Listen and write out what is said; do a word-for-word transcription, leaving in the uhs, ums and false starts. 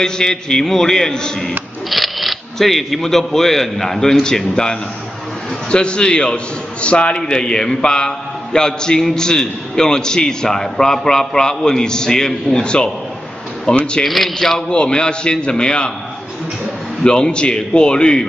一些题目练习，这里题目都不会很难，都很简单了。这是有沙粒的盐巴，要精致，用了器材，巴拉巴拉巴拉，问你实验步骤。我们前面教过，我们要先怎么样溶解过滤。